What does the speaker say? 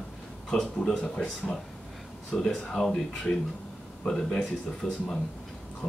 Because poodles are quite smart, so that's how they train. But the best is the first month.